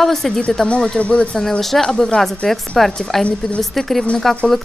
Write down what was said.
Діти та молодь робили це не лише аби вразити експертів, а й не підвести керівника колективу.